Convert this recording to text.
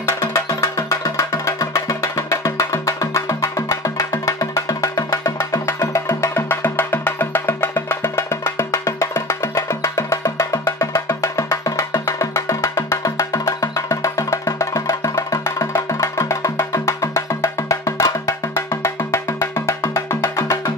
(no speech)